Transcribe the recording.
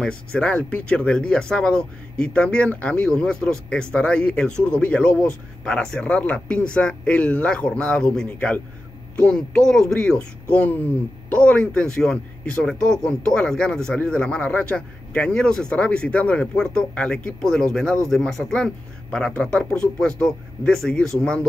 Será el pitcher del día sábado y también, amigos nuestros, estará ahí el zurdo Villalobos para cerrar la pinza en la jornada dominical. Con todos los bríos, con toda la intención y sobre todo con todas las ganas de salir de la mala racha, Cañeros estará visitando en el puerto al equipo de los Venados de Mazatlán para tratar, por supuesto, de seguir sumando.